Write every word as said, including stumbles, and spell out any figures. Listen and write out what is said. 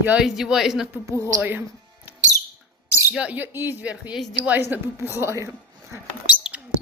Я издеваюсь над попугаем. Я, я изверг, я издеваюсь над попугаем.